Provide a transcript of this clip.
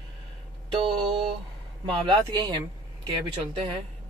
तो मामलात ये हैं कि अभी चलते हैं।